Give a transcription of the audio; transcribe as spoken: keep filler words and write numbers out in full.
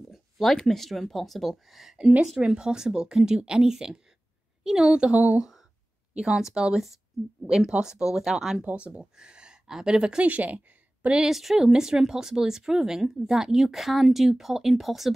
Like Mister Impossible. And Mister Impossible can do anything. You know, the whole you can't spell with impossible without I'm possible. A bit of a cliche, but it is true. Mister Impossible is proving that you can do po- impossible.